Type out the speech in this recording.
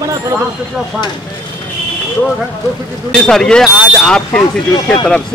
500 रुपया fine, 2 feet की दूरी। जी सर, ये आज आपके इंस्टीट्यूट के तरफ से।